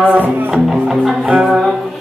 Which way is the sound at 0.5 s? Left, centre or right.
Centre.